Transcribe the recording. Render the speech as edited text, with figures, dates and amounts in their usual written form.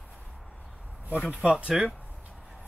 Welcome to part two.